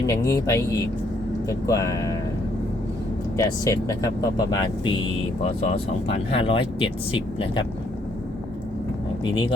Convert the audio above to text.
อย่างนี้ไปอีกจนกว่า จะเสร็จนะครับ ก็ประมาณปีพศ 2570 นะครับ ปีนี้ก็